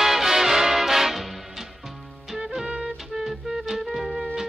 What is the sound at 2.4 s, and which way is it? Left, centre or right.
Music, centre.